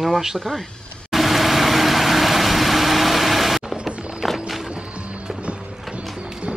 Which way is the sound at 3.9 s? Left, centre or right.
Right.